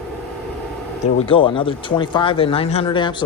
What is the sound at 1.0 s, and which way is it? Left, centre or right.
Speech, centre.